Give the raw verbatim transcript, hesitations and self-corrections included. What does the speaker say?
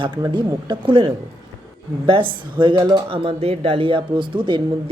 ঢাকনা দিয়ে মুখটা খুলে নেব। ব্যাস, হয়ে গেল আমাদের ডালিয়া প্রস্তুত। এর মধ্যে।